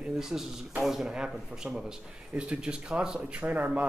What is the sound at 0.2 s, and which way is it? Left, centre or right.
Speech, centre.